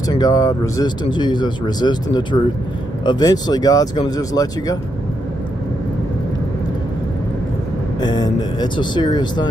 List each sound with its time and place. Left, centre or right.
0.1 s speech: centre
8.0 s speech: centre